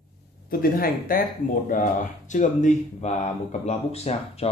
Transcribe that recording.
Tôi tiến hành test một chiếc âm ly và một cặp loa bookshelf cho.